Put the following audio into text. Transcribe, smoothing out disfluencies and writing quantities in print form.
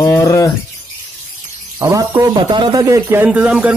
और अब आपको बता रहा था कि क्या इंतजाम करना।